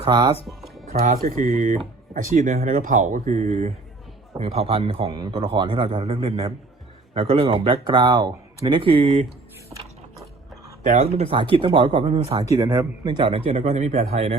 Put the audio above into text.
Class ก็คืออาชีพนะแล้วก็เผ่าก็คือ เผ่าพันธุ์ของตัวละครที่เราจะเลือกเล่นนะครับ แล้วก็เรื่องของ background ในนี้คือ แต่ว่าเป็นภาษาอังกฤษต้องบอกไว้ก่อนว่าเป็นภาษาอังกฤษนะครับ เนื่องจากนักเจนแล้วก็จะไม่แปลไทยนะ